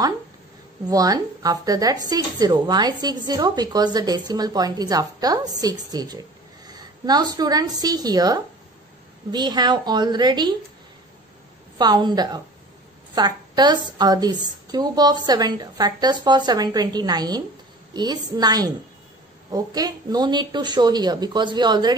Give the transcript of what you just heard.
On 1, after that 6 0. Why 6 0? Because the decimal point is after 6 digit. Now students, see here, we have already found factors are this cube of 7 factors for 729 is 9. Okay, no need to show here because we already